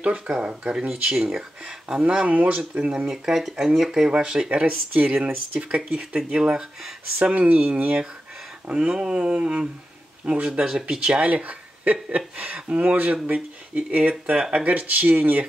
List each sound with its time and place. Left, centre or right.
0.0 s speech: right
2.2 s speech: right
3.1 s speech: centre
4.1 s speech: centre
6.5 s speech: centre
7.3 s speech: right
8.6 s speech: right